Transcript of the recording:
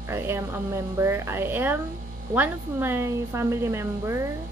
I am a member. I am one of my family member.